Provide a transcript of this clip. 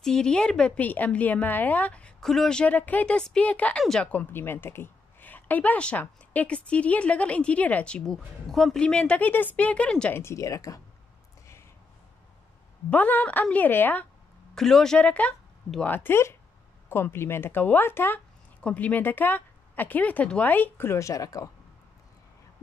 Exterior بە پێی ئەم lemma یە closure ەکە دەست پێکە ئەنجا complement ەکەی. ئەی باشە، exterior لەگەڵ interior ا چی بوو؟ Complement ەکەی دەست پێکرد ئەنجا interior ەکە. بەڵام ئەم لێرەیە closure ەکە دواتر complement ەکە، واتە complement ەکە ئەکەوێتە دوای closure ەکەوە.